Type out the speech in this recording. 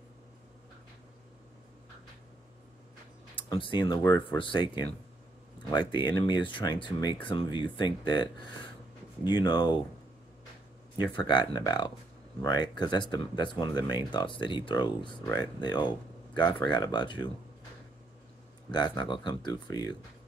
I'm seeing the word forsaken. Like the enemy is trying to make some of you think that, you know, you're forgotten about, right? Because that's one of the main thoughts that he throws, right? They, oh, God forgot about you. God's not going to come through for you.